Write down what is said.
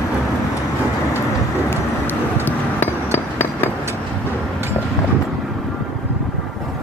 (no speech)